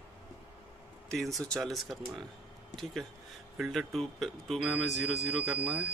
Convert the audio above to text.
340 करना है, ठीक है। फिल्टर 2 में हमें 0 0 करना है।